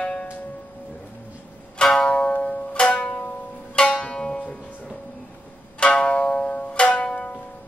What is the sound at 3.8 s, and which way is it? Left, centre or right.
Music, left.